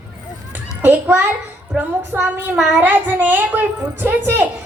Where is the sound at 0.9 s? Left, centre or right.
Right.